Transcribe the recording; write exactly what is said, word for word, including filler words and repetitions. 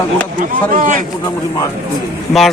মোটামুটি মাস। মাস।